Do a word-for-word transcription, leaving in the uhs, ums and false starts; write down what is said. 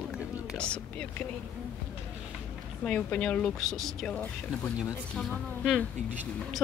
Jsou pěkný. Mají úplně luxus těla všechno. Nebo německý. Hm. I když nevím.